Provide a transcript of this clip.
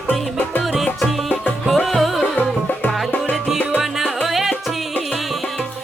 প্রেমে পড়েছি, ও পাগল দিওয়ানা হয়েছি।